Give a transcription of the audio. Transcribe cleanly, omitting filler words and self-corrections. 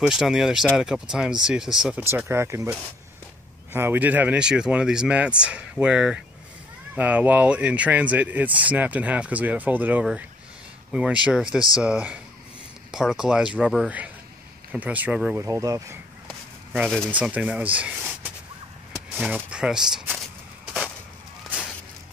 Pushed on the other side a couple times to see if this stuff would start cracking, but we did have an issue with one of these mats where while in transit it snapped in half because we had it folded over. We weren't sure if this particleized rubber, compressed rubber, would hold up rather than something that was, you know, pressed.